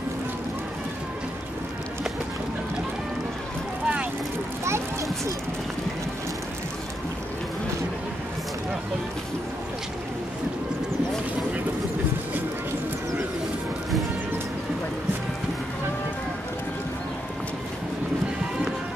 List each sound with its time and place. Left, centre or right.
3.8 s boat: centre